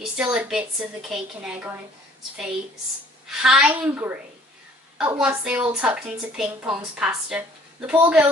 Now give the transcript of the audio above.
He still had bits of the cake and egg on his face. Hangry! At once they all tucked into Ping Pong's pasta. The poor girl